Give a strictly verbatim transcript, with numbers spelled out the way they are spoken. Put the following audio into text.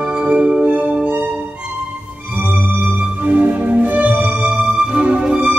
(no speech)